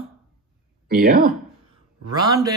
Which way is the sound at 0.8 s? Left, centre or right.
Right.